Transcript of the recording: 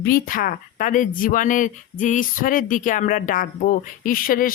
বৃথা। তাদের জীবনের যে ঈশ্বরের দিকে আমরা ডাকবো, ঈশ্বরের।